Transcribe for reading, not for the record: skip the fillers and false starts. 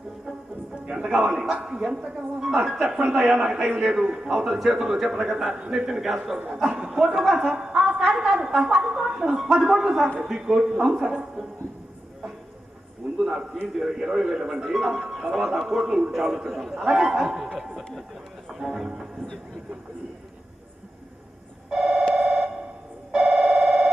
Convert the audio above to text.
ఎంత కావాలి? ఎంత కావాలి? చెప్పండి అయ్యా, నాకు టైం లేదు. అవతల చేతుల్లో చెప్పడం కదా, నెత్తిన గ్యాస్. కోటి రూపాయలు సార్. కాదు కాదు, 10 కోట్లు. 10 కోట్లు సార్. 10 కోట్లు? అవును సార్. ముందు నా ఫీజు 20,000 ఇవ్వండి, తర్వాత ఆ కోట్లు గురించి ఆలోచిద్దాం. అలాగే సార్.